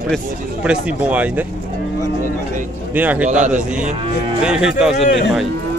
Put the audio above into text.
Precinho bom aí, né? Bem ajeitadazinha, bem jeitosa mesmo aí.